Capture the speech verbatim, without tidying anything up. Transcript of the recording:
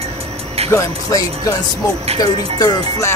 Gunplay, gun smoke, thirty-third fly.